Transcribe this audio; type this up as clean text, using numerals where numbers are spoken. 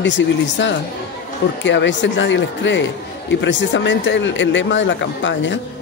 Visibilizadas, porque a veces nadie les cree. Y precisamente el lema de la campaña